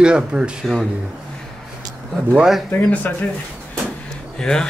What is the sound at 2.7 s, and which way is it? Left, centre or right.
Speech, left.